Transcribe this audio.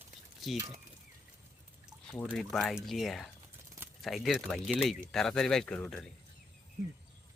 কি রে? ওরে বাইলিয়া, সাইডের তো ভাঙ্গে লইবে, তাড়াতাড়ি বাইর কর ওটারে।